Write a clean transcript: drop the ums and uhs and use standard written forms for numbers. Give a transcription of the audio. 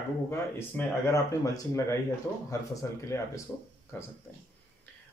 होगा। इसमें अगर आपने मल्चिंग लगाई है तो हर फसल के लिए आप इसको कर सकते हैं।